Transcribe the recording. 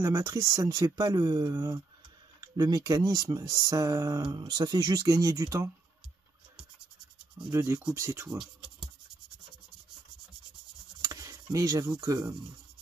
La matrice, ça ne fait pas le mécanisme, ça fait juste gagner du temps de découpe, c'est tout. Mais j'avoue que